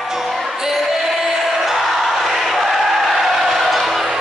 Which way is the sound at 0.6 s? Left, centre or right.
Centre.